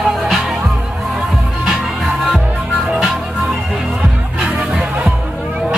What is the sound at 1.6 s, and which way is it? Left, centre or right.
Music, centre.